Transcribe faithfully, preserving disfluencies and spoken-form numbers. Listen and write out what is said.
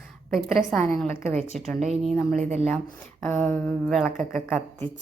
അപ്പോൾ ഇത്ര സാധനങ്ങളൊക്കെ വെച്ചിട്ടുണ്ട്. ഇനി നമ്മളിതെല്ലാം വിളക്കൊക്കെ കത്തിച്ച്.